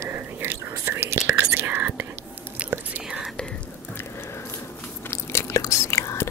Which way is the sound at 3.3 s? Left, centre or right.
Centre.